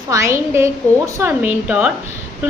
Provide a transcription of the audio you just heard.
Find a coach or mentor to